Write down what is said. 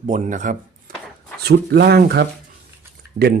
บนนะครับ ชุดล่างครับ เด่น